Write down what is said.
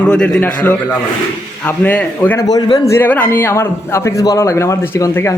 রোদের দিন আসলো, আপনি ওইখানে বসবেন, জিরাবেন। আপনি কিছু বলা লাগবে না আমার দৃষ্টিকোণ থেকে। আমি।